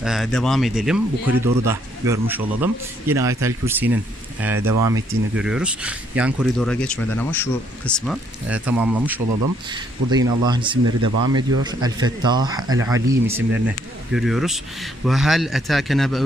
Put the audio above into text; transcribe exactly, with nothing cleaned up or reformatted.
Devam edelim. Bu koridoru da görmüş olalım. Yine Ayetel Kürsi'nin devam ettiğini görüyoruz. Yan koridora geçmeden ama şu kısmı tamamlamış olalım. Burada yine Allah'ın isimleri devam ediyor. El-Fettah, El-Alim isimlerini görüyoruz. Ve hel etâke.